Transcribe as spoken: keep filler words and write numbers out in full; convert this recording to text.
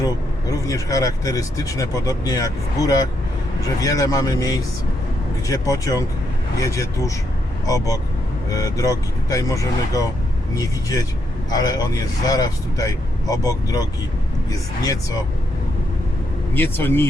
Również charakterystyczne, podobnie jak w górach, że wiele mamy miejsc, gdzie pociąg jedzie tuż obok e, drogi. Tutaj możemy go nie widzieć, ale on jest zaraz tutaj obok drogi, jest nieco, nieco niżej.